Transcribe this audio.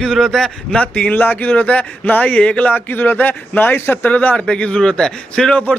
की ज़रूरत है, ना 3 लाख की ज़रूरत है, ना ही 1 लाख की ज़रूरत है, ना ही 70,000 रुपये की ज़रूरत है। सिर्फ और